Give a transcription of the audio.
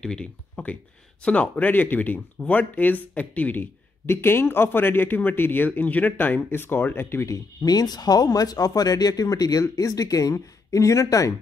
Okay, so now radioactivity. What is activity? Decaying of a radioactive material in unit time is called activity. Means how much of a radioactive material is decaying in unit time.